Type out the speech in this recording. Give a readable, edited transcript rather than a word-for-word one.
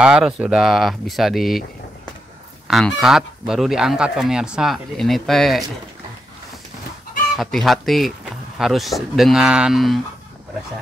Sudah bisa diangkat, baru diangkat pemirsa. Ini teh hati-hati, harus dengan.